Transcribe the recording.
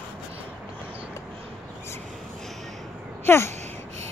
Huh.